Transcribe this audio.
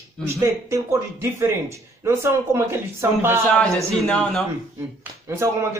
Os Tete têm cores diferentes. Não são como aqueles de São Paulo. Universais, assim, não, não. Não são como aqueles.